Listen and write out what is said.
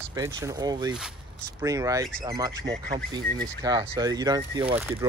Suspension, all the spring rates are much more comfy in this car, so you don't feel like you're driving.